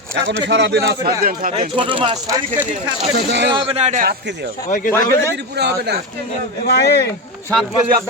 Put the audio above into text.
এখনো সারাদিন আছে। ছোট মাছ 7 কেজি হবে না, এটা 7 কেজি হবে। কয় কেজি? পুরো হবে না। 7 কেজি।